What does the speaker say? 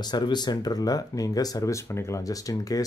Service சென்டரில் நீங்கள் service பண்ணிக்கலாம். Just in case.